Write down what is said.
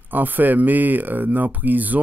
Anfème nan prizon.